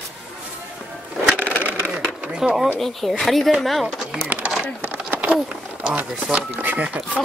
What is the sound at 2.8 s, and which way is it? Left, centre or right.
Speech, centre.